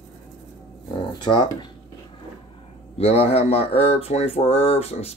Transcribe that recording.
On top. Then I have my herb, 24 herbs and